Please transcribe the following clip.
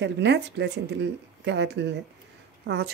البنات بلاتي ندير كاع هاد. راه.